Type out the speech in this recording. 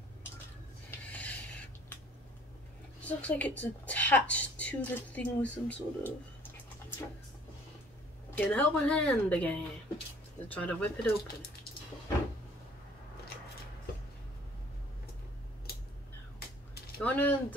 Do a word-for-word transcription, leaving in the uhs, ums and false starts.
This looks like it's attached to the thing with some sort of... Get a helping hand again to try to rip it open. You wanna